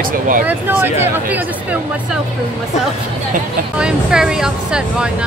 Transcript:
I have no idea. I think I just filmed myself filming myself. I am very upset right now.